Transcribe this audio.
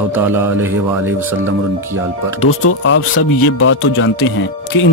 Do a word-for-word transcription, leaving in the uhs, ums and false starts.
ताला अलैहि वसल्लम और उनकी आल पर। दोस्तों, आप सब ये बात तो जानते हैं कि।